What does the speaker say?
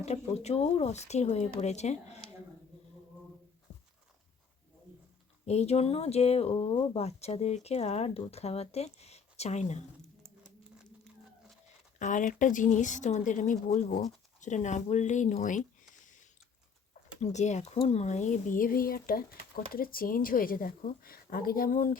প্রচুর অস্থির হয়ে পড়েছে এই জন্য যে ও বাচ্চাদেরকে আর দুধ খাওয়াতে চায় না। আর একটা জিনিস তোমাদের আমি বলবো, সেটা না বললেই নয়, যে এখন মায়ের বিহেভিয়ারটা কতটা চেঞ্জ হয়েছে দেখো। আগে যেমন।